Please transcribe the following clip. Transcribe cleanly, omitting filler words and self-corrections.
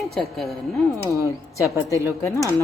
చక్కగా చపాతీలో కన్నా అన్నం.